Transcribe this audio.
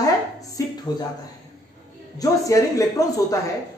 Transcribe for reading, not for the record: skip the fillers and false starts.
है, शिफ्ट हो जाता है। जो शेयरिंग इलेक्ट्रॉन्स होता है।